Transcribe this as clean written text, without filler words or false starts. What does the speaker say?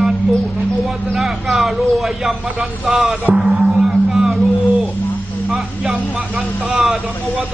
ตุ Dhammassavanakālo ayambhadantā. Dhammassavanakālo ayambhadantā.